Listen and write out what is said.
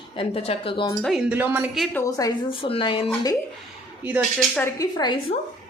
ఎంత చక్కగా ఉందో. ఇందులో మనకి 2 సైజెస్ ఉన్నాయండి. ఇది వచ్చేసరికి ప్రైస్.